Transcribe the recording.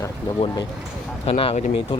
เดี๋ยววนไป ข้างหน้าก็จะมีทุ